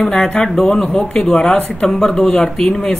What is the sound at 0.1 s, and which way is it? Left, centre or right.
Speech, centre.